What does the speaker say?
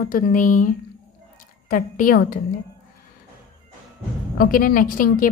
అవుతుంది? 30 అవుతుంది. ఓకేనా? నెక్స్ట్ ఇంకే.